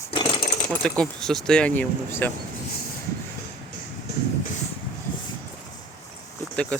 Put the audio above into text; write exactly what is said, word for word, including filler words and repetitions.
В такому состоянии воно вся. Тут така.